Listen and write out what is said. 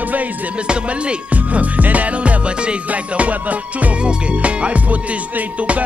Raised it, Mr. Malik. And I don't ever change like the weather. True, don't forget, I put this thing together.